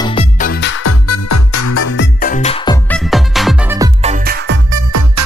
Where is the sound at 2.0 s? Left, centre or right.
Left.